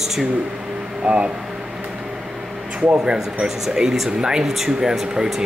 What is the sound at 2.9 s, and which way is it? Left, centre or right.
Speech, centre.